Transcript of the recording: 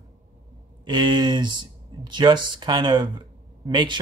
is just kind of make sure